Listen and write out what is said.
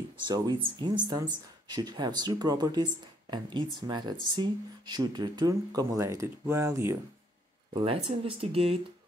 So its instance should have three properties and its method C should return cumulated value. Let's investigate.